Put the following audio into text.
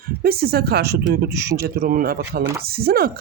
Ve size karşı duygu düşünce durumuna bakalım. Sizin